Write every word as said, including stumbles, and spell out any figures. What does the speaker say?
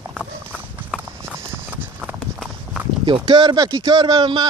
Jó, körbe ki, körbe, már.